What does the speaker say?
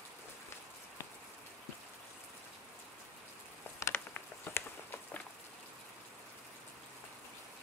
(no speech)